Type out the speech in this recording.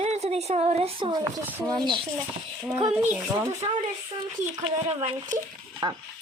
Tutaj są rysunki śmieszne. Mamy takiego. Komiksy, To są rysunki i kolorowanki. A.